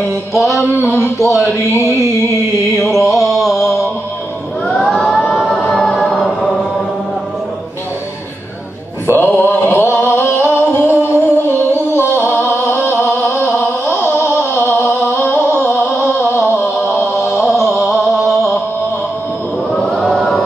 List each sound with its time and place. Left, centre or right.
0.4 s music: centre
0.9 s speech: left
1.8 s music: left
2.8 s mantra: centre
4.6 s choir: centre
9.1 s a sound: left
11.1 s music: left
16.3 s a sound: left
17.4 s music: centre
19.7 s chant: centre